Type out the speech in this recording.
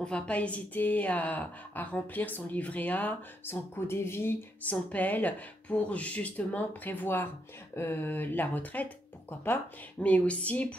On va pas hésiter à remplir son livret A, son Codevi, son PEL pour justement prévoir la retraite, pourquoi pas, mais aussi